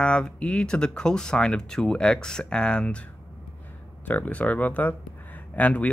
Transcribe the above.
Have e to the cosine of 2x, and terribly sorry about that. And we